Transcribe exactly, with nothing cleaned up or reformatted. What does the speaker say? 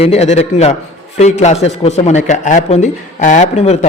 అదే రకంగా free classes కోసం మన యొక్క యాప్ ఉంది. ఆ యాప్ని మీరు.